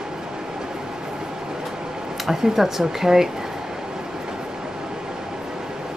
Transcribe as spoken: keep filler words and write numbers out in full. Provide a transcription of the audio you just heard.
I think that's okay.